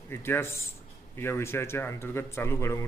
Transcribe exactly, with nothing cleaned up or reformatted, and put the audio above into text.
इतिहास या विषयाच्या अंतर्गत चालू घडामोडी.